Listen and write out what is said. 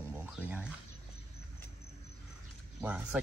បងឃើញហើយបាទសាច់។